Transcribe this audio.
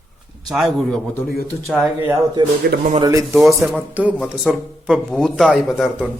ಚಾಯ್ ಕುಡಿಯುವ ಮೊದಲು ಇವತ್ತು ಚಾಯ್ಗೆ ಯಾವ ಹೋಗಿ ನಮ್ಮ ಮನೆಯಲ್ಲಿ ದೋಸೆ ಮತ್ತು ಸ್ವಲ್ಪ ಬೂತಾಯಿ ಪದಾರ್ಥ ಉಂಟು.